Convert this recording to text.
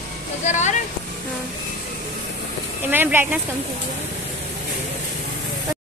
नजर आ रहा है? हाँ, ये मैंने ब्राइटनेस कम कर दिया है।